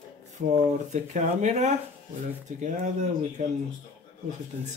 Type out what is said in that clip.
For the camera, we look together, we can put it inside.